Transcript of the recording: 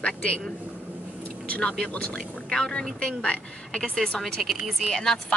Expecting to not be able to like work out or anything, but I guess they just want me to take it easy, and that's fine.